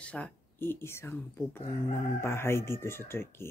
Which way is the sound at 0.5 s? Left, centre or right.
Left.